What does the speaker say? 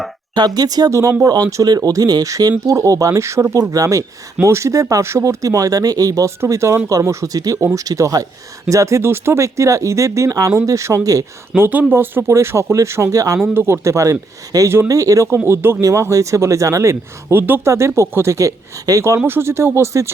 সাতগেছিয়া ২ নম্বর অঞ্চলের অধীনে সেনপুর ও বানেশ্বরপুর গ্রামে মসজিদের পার্শ্ববর্তী ময়দানে এই বস্ত্র বিতরণ কর্মসূচিটি অনুষ্ঠিত হয়, যাতে দুস্থ ব্যক্তিরা ঈদের দিন আনন্দের সঙ্গে নতুন বস্ত্র পরে সকলের সঙ্গে আনন্দ করতে পারেন। এই জন্যেই এরকম উদ্যোগ নেওয়া হয়েছে বলে জানালেন উদ্যোক্তাদের পক্ষ থেকে। এই কর্মসূচিতে উপস্থিত।